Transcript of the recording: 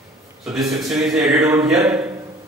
So this 16 is added over here.